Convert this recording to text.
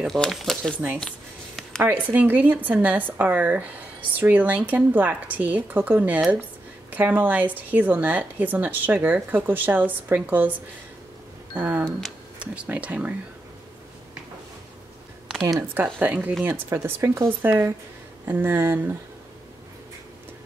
Which is nice. All right, so the ingredients in this are Sri Lankan black tea, cocoa nibs, caramelized hazelnut, hazelnut sugar, cocoa shells, sprinkles. There's my timer. Okay, and it's got the ingredients for the sprinkles there, and then